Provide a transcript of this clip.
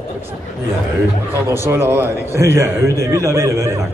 Liksom. Jau. Kan også la være, ikke sant? Jau, det ville være.